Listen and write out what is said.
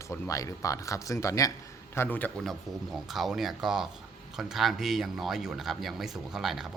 ทนไหวหรือเปล่านะครับ ซึ่งตอนเนี้ยถ้าดูจากอุณหภูมิของเขาเนี่ยก็ค่อนข้างที่ยังน้อยอยู่นะครับ ยังไม่สูงเท่าไหร่นะครับ